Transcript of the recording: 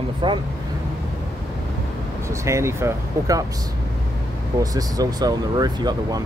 On the front, which is handy for hookups. Of course, this is also on the roof. You got the one